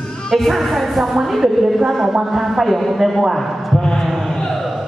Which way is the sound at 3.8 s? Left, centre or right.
Centre.